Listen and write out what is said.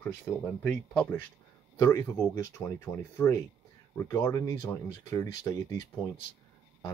Chris Philp MP, published 30th of August 2023. Regarding these items, clearly stated these points and